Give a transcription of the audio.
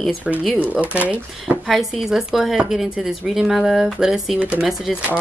Is for you, okay? Pisces, let's go ahead and get into this reading, my love. Let us see what the messages